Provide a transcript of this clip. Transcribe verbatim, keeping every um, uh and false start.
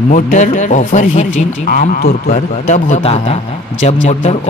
Motor overheating आमतौर पर तब होता है जब मोटर।